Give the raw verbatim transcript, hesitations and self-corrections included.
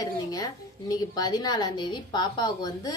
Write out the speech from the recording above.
இருந்தீங்க. இன்னைக்கு பதினாலாம் தேதி பாப்பாவுக்கு வந்து.